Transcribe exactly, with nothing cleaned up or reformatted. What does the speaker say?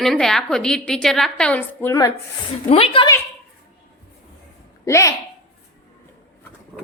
એમ થાય આખો દી ટીચર રાખતા હોય ને સ્કૂલમાં. મુઈ કવે લે.